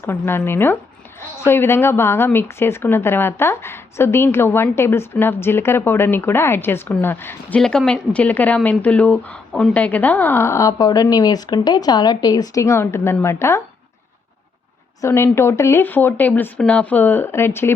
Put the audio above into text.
చేసుకుంటున్నాను నేను. సో ఈ విధంగా బాగా మిక్స్ చేసుకున్న తర్వాత సో దీంట్లో 1 table spoon of జీలకర్ర పౌడర్ని కూడా యాడ్ చేసుకున్నాను. జీలకర్ర మెంతులు ఉంటాయి కదా, ఆ పౌడర్ని వేసుకుంటే చాలా టేస్టీగా ఉంటుందన్నమాట. సో నేను totally 4 tablespoon of red chilli.